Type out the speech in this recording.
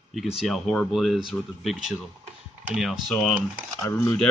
You can see how horrible it is with the big chisel. Anyhow, so I removed